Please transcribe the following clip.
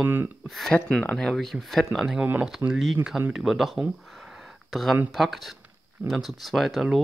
Einen fetten Anhänger, wirklich einen fetten Anhänger, wo man auch drin liegen kann mit Überdachung, dran packt und dann zu zweit da los.